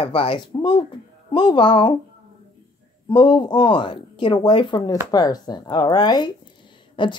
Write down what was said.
Advice. Move on. Move on. Get away from this person. All right?